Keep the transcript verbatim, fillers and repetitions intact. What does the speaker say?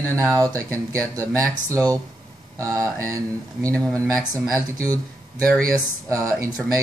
And out. I can get the max slope uh, and minimum and maximum altitude, various uh, information.